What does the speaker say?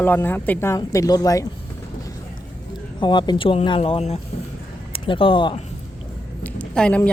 ลอนนะฮะติดรถไว้ เพราะว่าเป็นช่วงหน้าร้อนนะ แล้วก็ได้น้ำยา